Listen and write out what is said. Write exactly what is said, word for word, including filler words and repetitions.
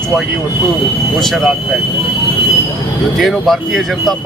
ಇವತ್ತು ಗೋಚರ ಆಗ್ತಾ ಇದೆ. ಇವತ್ತೇನು ಭಾರತೀಯ ಜನತಾ.